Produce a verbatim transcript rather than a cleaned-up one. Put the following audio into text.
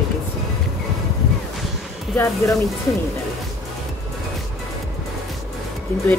রেখেছি, যার যেরকম ইচ্ছে নিয়ে নেবে। কিন্তু।